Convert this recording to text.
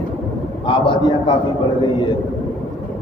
आबादियाँ काफ़ी बढ़ गई है।